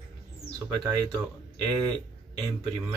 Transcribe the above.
Su pescadito es en primer.